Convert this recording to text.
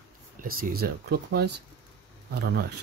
Let's see, is it clockwise? I don't know actually.